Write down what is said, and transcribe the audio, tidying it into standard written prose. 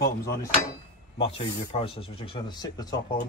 Bottoms on, it's much easier process. We're just going to sit the top on.